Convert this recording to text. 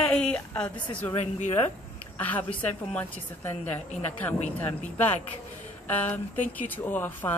Hey, this is Lorraine Ngwira. I have resigned from Manchester Thunder and I can't wait to be back. Thank you to all our fans.